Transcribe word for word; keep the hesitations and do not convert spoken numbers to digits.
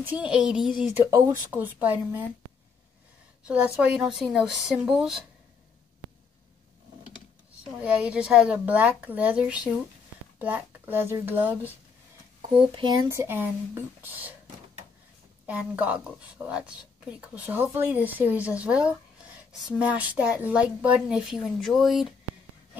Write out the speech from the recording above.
nineteen eighties. He's the old school Spider-Man. So that's why you don't see no symbols. So yeah, he just has a black leather suit, black leather gloves, cool pants, and boots, and goggles. So that's pretty cool. So hopefully this series as well. Smash that like button if you enjoyed.